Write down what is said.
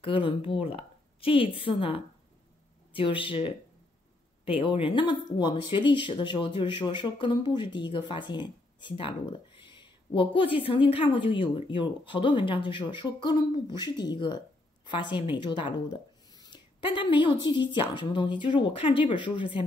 哥伦布了。这一次呢，就是北欧人。那么我们学历史的时候，就是说哥伦布是第一个发现新大陆的。我过去曾经看过，就有好多文章就说哥伦布不是第一个发现美洲大陆的，但他没有具体讲什么东西。就是我看这本书时才。